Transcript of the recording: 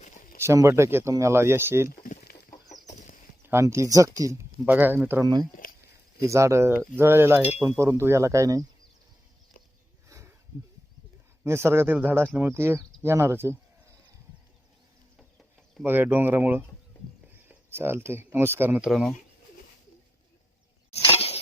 100% तुम्हाला यश येईल आणि ती जगतील. बघा मित्रांनो, हे झाड जळलेलं आहे, पण परंतु याला काही नाही. निसर्गातील झाड असल्यामुळे ती येणारच आहे. बघा, या डोंगरामुळं. चालते, नमस्कार मित्रांनो.